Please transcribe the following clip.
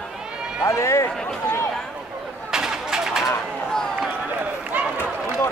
Dale.